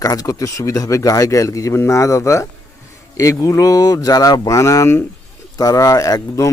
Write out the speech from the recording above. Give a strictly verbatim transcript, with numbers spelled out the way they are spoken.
কাজ করতে সুবিধা হবে, গায়ে গায়ে লেগে যাবে। না দাদা, এগুলো যারা বানান তারা একদম।